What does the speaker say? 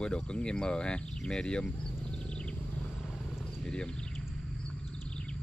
Với độ cứng M ha, medium. Medium.